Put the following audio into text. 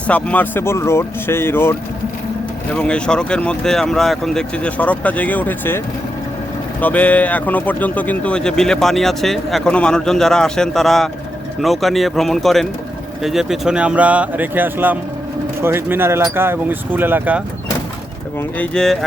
Submersible road, সেই road এবং এই সড়কের মধ্যে আমরা এখন দেখছি যে সড়কটা জেগে উঠেছে। তবে এখনও পর্যন্ত কিন্তু ওই যে বিলে পানি আছে, এখনও মানুষজন যারা আসেন তারা নৌকা নিয়ে ভ্রমণ করেন। এই যে পেছনে আমরা রেখে আসলাম শহীদ মিনার এলাকা এবং স্কুল এলাকা, এবং এই যে।